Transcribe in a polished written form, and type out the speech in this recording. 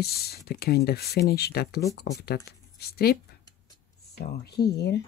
To kind of finish that look of that strip. So here.